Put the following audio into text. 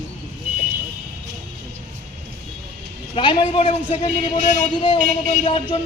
Primary board এবং secondary বোর্ডের অধীনে অনুমোদন দেওয়ার জন্য।